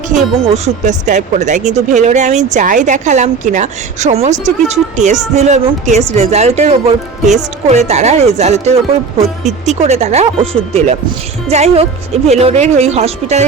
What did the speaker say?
এবং ওষুধ প্রেসক্রাইব করে দেয়। কিন্তু ভেলোরে আমি যাই দেখালাম কিনা, সমস্ত কিছু টেস্ট দিল এবং টেস্ট রেজাল্টের ওপর পেস্ট করে তারা রেজাল্টের ওপর ভিত্তি করে তারা ওষুধ দিল। যাই হোক, ভেলোরের ওই হসপিটালের।